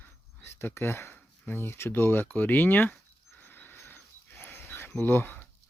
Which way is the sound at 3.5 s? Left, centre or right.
Left.